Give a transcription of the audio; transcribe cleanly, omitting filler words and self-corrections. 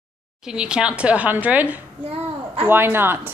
Can you count to 100? No. Why not?